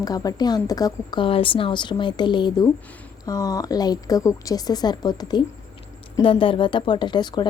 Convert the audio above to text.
కాబట్టి అంతగా కుక్ అవ్వాల్సిన అవసరం అయితే లేదు, లైట్గా కుక్ చేస్తే సరిపోతుంది. దాని తర్వాత పొటాటోస్ కూడా.